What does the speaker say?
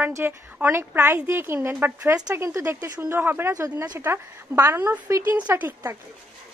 যে অনেক প্রাইস দিয়ে কিনলেন, বাট ড্রেসটা কিন্তু দেখতে সুন্দর হবে না যদি না সেটা বানানোর ফিটিংসটা ঠিক থাকে।